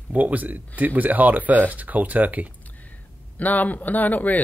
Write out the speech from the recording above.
What was it? Was it hard at first, cold turkey? No, not really.